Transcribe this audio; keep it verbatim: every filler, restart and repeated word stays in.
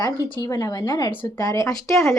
ಜೀವನವನ್ನ ನಡೆಸುತ್ತಾರೆ. ಅಷ್ಟೇ ಅಲ್ಲ.